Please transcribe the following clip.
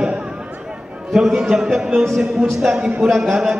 क्योंकि जब तक मैं उनसे पूछता कि पूरा गाना।